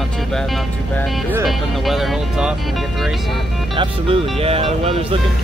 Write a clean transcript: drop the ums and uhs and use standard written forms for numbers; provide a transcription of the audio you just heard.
Not too bad, not too bad. Just hoping the weather holds off and we get to race here. Absolutely, yeah. The weather's looking